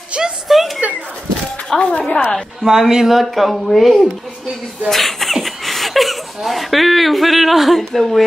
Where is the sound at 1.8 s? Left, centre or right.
Left.